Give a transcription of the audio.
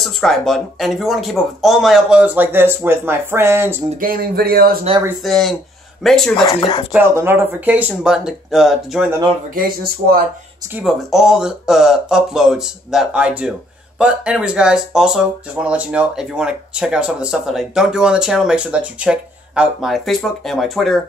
Subscribe button, and if you want to keep up with all my uploads like this with my friends and the gaming videos and everything, make sure that you hit the bell, the notification button to join the notification squad to keep up with all the uploads that I do. But anyways, guys, also just want to let you know, if you want to check out some of the stuff that I don't do on the channel, make sure that you check out my Facebook and my Twitter.